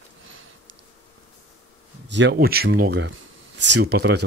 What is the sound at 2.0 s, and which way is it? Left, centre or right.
Speech, right.